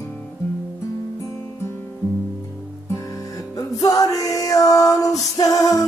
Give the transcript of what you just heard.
Men var är jag någonstans?